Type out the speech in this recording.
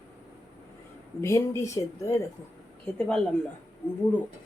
ভেন্ডি সেদ্ধ, এই দেখো খেতে পারলাম না, বুড়ো।